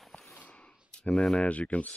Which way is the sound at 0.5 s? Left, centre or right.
Centre.